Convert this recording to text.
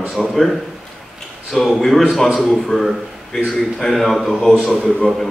Software. So we were responsible for basically planning out the whole software development.